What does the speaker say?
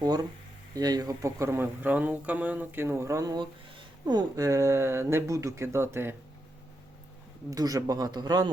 Корм. Я його покормив гранулками, воно кинув гранулок. Ну, не буду кидати дуже багато гранул.